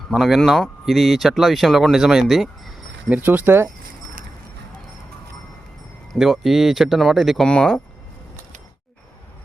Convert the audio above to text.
మనం విన్నాం. ఇది ఈ చెట్ల విషయంలో కూడా నిజమైంది. మీరు చూస్తే ఇదిగో ఈ చెట్టు అన్నమాట, ఇది కొమ్మ.